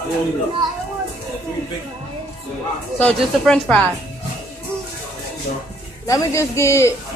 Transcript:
So just a French fry. Let me just get.